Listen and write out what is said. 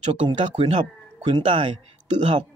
Cho công tác khuyến học, khuyến tài, tự học.